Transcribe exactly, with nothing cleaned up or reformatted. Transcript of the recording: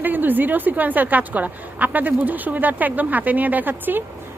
এটা কিন্তু জিরো সিকোয়েন্সের কাজ করা। আপনাদের বোঝার সুবিধার্থে একদম হাতে নিয়ে দেখাচ্ছি।